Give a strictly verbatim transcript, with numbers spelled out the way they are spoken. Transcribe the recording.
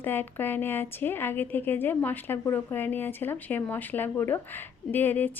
Add করে নিয়েছি। আগে থেকে যে মশলা গুঁড়ো করে নিয়েছিলাম সেই মশলা গুঁড়ো দিয়ে দিচ্ছি।